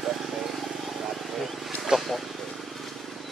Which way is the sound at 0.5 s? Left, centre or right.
Centre.